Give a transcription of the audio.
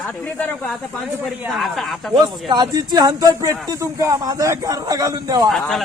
आता 5 सुपारी. आता काजीची हंतोय पेटती तुमका, माझा एक गारला घालून द्यावा.